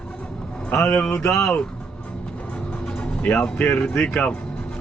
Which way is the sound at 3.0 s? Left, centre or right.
Left.